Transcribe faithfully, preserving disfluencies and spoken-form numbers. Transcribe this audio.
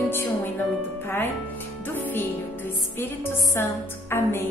vinte e um, em nome do Pai, do Filho, do Espírito Santo. Amém.